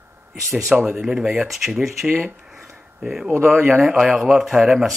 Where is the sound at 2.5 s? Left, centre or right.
Centre.